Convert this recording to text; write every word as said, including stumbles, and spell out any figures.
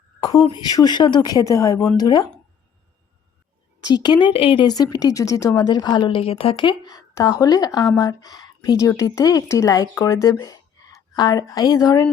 খুবই সুস্বাদু খেতে হয় বন্ধুরা। চিকেনের এই রেসিপিটি যদি তোমাদের ভালো লেগে থাকে, তাহলে আমার ভিডিওটিতে একটি লাইক করে দেবে। আর এই ধরনের।